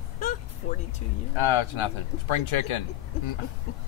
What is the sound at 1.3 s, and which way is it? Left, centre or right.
Speech, left.